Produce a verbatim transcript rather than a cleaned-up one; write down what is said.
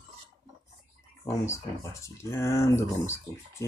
Vamos compartilhando, vamos curtindo.